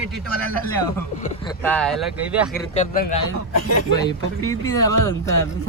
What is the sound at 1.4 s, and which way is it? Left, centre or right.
Speech, centre.